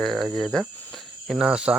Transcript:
ಆಗಿದೆ. ಇನ್ನು ಸಾಂಗ್.